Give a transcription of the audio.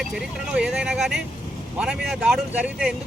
చరిత్రలో ఏదైనా కానీ మన మీద దాడులు జరిగితే ఎందుకు?